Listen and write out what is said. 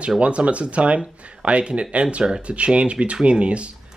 Once I'm at sit time, I can hit enter to change between these.